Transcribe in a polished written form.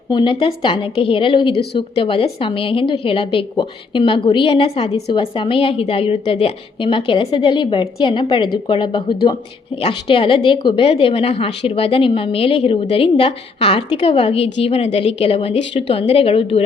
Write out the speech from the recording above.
ಉನ್ನತ ಸ್ಥಾನಕ್ಕೆ ಏರಲು ಇದು ಸೂಕ್ತವಾದ ಸಮಯ ಎಂದು ಹೇಳಬೇಕು. ನಿಮ್ಮ ಗುರಿಯನ್ನು ಸಾಧಿಸುವ ಸಮಯ ಇದಾಗಿರುತ್ತದೆ. ನಿಮ್ಮ ಕೆಲಸದಲ್ಲಿ ಬಡ್ತಿಯನ್ನು ಪಡೆದುಕೊಳ್ಳಬಹುದು. ಅಷ್ಟೇ ಅಲ್ಲದೆ ಕುಬೇರ ದೇವನ ಆಶೀರ್ವಾದ ನಿಮ್ಮ ಮೇಲೆ ಇರುವುದರಿಂದ ಆರ್ಥಿಕವಾಗಿ ಜೀವನದಲ್ಲಿ ಕೆಲವೊಂದಿಷ್ಟು ತೊಂದರೆಗಳು ದೂರ.